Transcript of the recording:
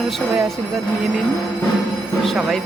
সবাই আশীর্বাদ নিয়ে নিন সবাই।